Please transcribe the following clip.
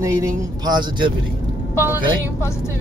Positivity. Pollinating positivity.